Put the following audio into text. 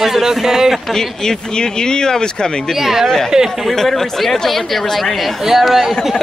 Was it okay? You knew I was coming, didn't you? Yeah. Yeah. We would have rescheduled if there was rain. Yeah, right.